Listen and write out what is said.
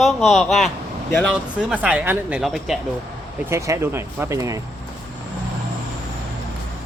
ล้องออกว่ะเดี๋ยวเราซื้อมาใส่อันไหนเราไปแกะดู ไปแคะดูหน่อยว่าเป็นยังไง